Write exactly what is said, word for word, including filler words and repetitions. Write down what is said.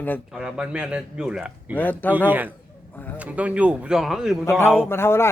เอาละบ้านแม่แล้วอยู่แหละ เออเท่าเท่า มันต้องอยู่บ่ต้องทางอื่นบ่ มันเท่า ต้องเอา มันเท่าไร